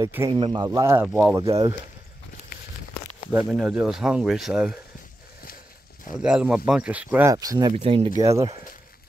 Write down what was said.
They came in my live a while ago, let me know they was hungry, so I got them a bunch of scraps and everything together.